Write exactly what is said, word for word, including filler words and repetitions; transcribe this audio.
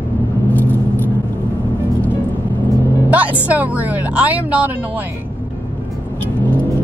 That's so rude. I am not annoying.